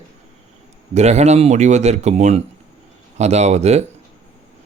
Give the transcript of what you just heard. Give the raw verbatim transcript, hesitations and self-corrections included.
கிரகணம் முடிவதற்கு முன், அதாவது.